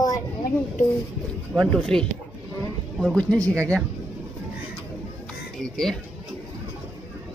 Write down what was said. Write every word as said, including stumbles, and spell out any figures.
One two. One two three. और कुछ नहीं सीखा क्या? ठीक है।